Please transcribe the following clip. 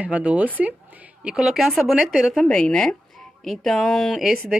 Erva doce. E coloquei uma saboneteira também, né? Então, esse daqui.